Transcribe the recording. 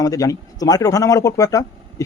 আমাদের জানি। তো মার্কেট ওঠানামার উপর খুব একটা।